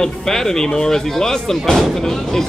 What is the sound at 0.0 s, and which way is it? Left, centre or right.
Speech, centre.